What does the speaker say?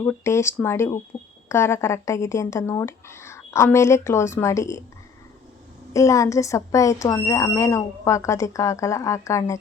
Taste ಮಾಡಿ ಉಪ್ಪು ಖಾರ ಕರೆಕ್ಟಾಗಿದೆ ಅಂತ ನೋಡಿ ಆಮೇಲೆ ಕ್ಲೋಸ್ ಮಾಡಿ. ಇಲ್ಲ ಅಂದರೆ ಸಪ್ಪೆ ಆಯಿತು ಅಂದರೆ ಆಮೇಲೆ ನಾವು ಉಪ್ಪು ಹಾಕೋದಕ್ಕಾಗಲ್ಲ. ಆ ಕಾರಣಕ್ಕೆ.